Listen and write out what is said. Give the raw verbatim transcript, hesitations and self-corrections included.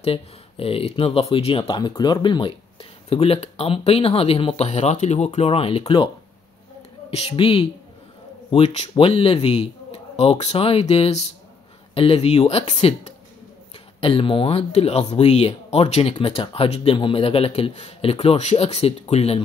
آه، يتنظف ويجينا طعم الكلور بالمي. فيقول لك بين هذه المطهرات اللي هو كلوراين، الكلور، إيش بي؟ which والذي oxidizes الذي يؤكسد المواد العضوية organic matter. هاي جدا مهم، إذا قال لك الكلور شو اكسد؟ كل.